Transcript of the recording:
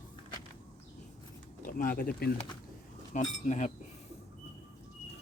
ต่อมาก็จะเป็น น็อตนะครับ